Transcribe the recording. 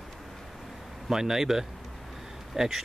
My neighbor actually.